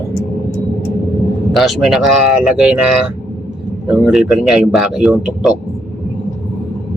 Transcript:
Tapos may nakalagay na yung reefer niya, yung tuktok.